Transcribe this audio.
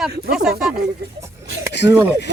তুমি বলো।